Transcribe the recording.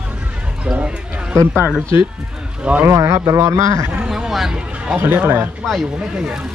เต็มปากเลยชีสอร่อยครับแต่ร้อนมาก เขาเรียกอะไร ว่าอยู่ผมไม่เคยเห็น